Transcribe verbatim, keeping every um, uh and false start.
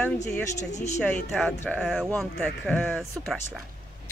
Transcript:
Będzie jeszcze dzisiaj Teatr Łątek Supraśla.